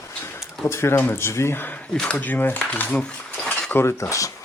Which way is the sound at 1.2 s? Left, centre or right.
Left.